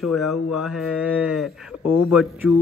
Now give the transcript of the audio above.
सोया हुआ है। ओ बच्चू।